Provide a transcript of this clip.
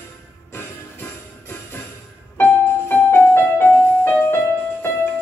(no speech)